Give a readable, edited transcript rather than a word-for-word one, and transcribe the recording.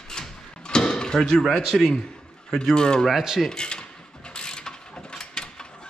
Heard you ratcheting. Heard you were a ratchet.